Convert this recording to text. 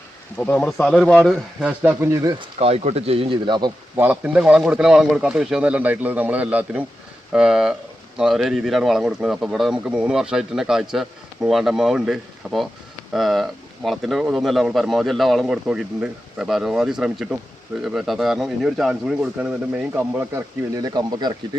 അപ്പോൾ നമ്മുടെ സ്ഥലം ഒരുപാട് വേസ്റ്റാക്കുകയും ചെയ്ത് കായ്ക്കോട്ട് ചെയ്യുകയും ചെയ്തില്ല. അപ്പോൾ വളത്തിന്റെ വളം കൊടുക്കല വളം കൊടുക്കാത്ത വിഷയമൊന്നുമല്ല ഉണ്ടായിട്ടുള്ളത്. നമ്മൾ എല്ലാത്തിനും ഒരേ രീതിയിലാണ് വളം കൊടുക്കുന്നത്. അപ്പോൾ ഇവിടെ നമുക്ക് 3 വർഷമായിട്ട് തന്നെ കായ്ച്ച മൂവാണ്ടമ്മാവുണ്ട്. അപ്പോൾ വളത്തിന്റെ ഇതൊന്നുമല്ല, നമ്മൾ പരമാവധി എല്ലാ വളം കൊടുത്ത് നോക്കിയിട്ടുണ്ട്. പരമാവധി ശ്രമിച്ചിട്ടും പറ്റാത്ത കാരണം ഇനിയൊരു ചാൻസ് കൂടി കൊടുക്കുകയാണെങ്കിൽ ഇതിന്റെ മെയിൻ കമ്പൊക്കെ ഇറക്കി, വലിയ വലിയ കമ്പൊക്കെ ഇറക്കിയിട്ട്.